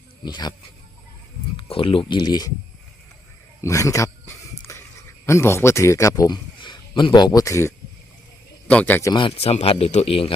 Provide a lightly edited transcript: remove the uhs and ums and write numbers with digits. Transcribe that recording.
นี่ครับ ขนลุกอีหลี เหมือนครับ มันบอกว่าถือครับผม มันบอกว่าถือ นอกจากจะมาสัมผัสโดยตัวเองครับ